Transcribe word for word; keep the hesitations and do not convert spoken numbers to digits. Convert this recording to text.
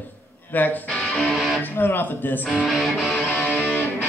Next. Another off the disc.